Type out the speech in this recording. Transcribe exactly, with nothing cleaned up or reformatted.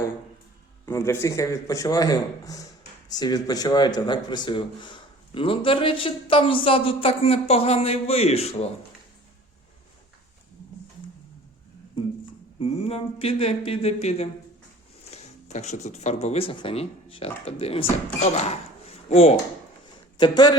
Ну, для всіх я відпочиваю. Всі відпочивають, а так працюю. Ну, до речі, там ззаду так непогано й вийшло. Ну, піде, піде, піде. Так що тут фарба висохла, ні? Зараз подивимося. Опа! О! Тепер.